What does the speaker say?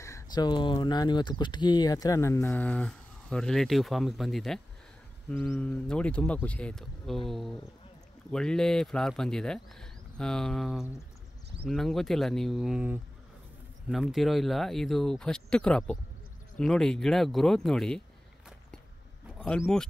So ನಾನಿವತ್ತು ಕುಷ್ಟಗಿ ಹತ್ರ ನನ್ನ ರಿಲೇಟಿವ್ ಫಾರ್ಮಿಗೆ ಬಂದಿದ್ದೆ. ನೋಡಿ ತುಂಬ ಖುಷಿಯಾಯಿತು. ಒಳ್ಳೆ ಫ್ಲವರ್ ಬಂದಿದೆ. ನಂಗೆ ಗೊತ್ತಿಲ್ಲ ನೀವು ನಂಬ್ತಿರೋ ಇಲ್ಲ, ಇದು ಫಸ್ಟ್ ಕ್ರಾಪು. ನೋಡಿ ಗಿಡ ಗ್ರೋತ್ ನೋಡಿ, ಆಲ್ಮೋಸ್ಟ್.